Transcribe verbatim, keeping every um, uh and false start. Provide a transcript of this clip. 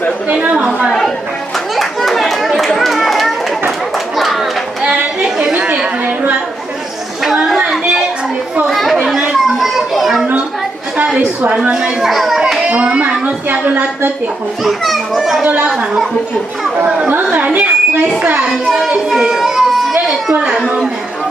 Tena mama. Ne ke mi ke gblẽ ɖoa, normalement ne ame fɔ fu be na vi anɔ kaka be sɔ anɔ na vi, normalement anɔ sia ɖo la tɔ te complètement, ɖo la gbanɔ koko. Donc ne après ça, mi va le se esi ɖe le to le anɔ mea.